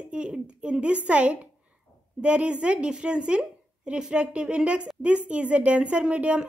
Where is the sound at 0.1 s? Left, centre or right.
Centre.